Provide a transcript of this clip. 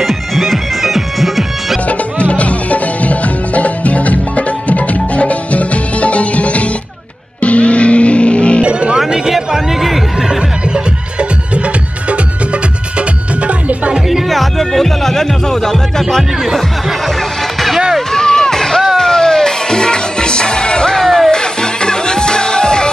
पानी की है, पानी की। इनके हाथ में बोतल आ जाए नशा हो जाता है, चाहे पानी की। ये।